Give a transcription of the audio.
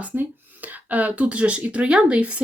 Тут же ж і троянда, і все.